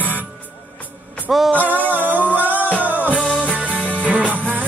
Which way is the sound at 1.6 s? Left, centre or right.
Right.